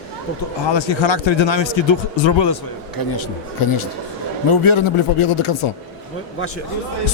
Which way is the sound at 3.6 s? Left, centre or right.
Left.